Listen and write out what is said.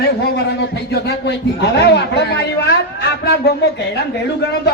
100 વરાનો થઈ ગયો છે કોઈથી. હવે વાપરો મારી વાત, આપણા ગામમાં ગયડામાં ગયડું ગણો તો.